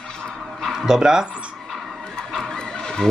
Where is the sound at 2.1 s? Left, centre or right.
Centre.